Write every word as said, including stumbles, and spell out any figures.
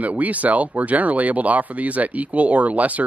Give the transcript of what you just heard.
That we sell, we're generally able to offer these at equal or lesser.